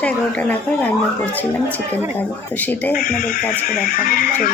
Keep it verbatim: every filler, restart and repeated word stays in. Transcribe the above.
এগারোটা নাগাদ রান্না করছিলাম চিকেন কারি, তো সেটাই আপনাদেরকে আজকে দেখাবো। চলুন।